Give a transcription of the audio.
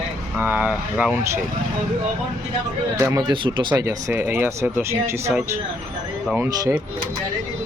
আর round shape. এটার মধ্যে ছোটো সাইজ আছে, এই আছে 10 ইঞ্চি size, round shape.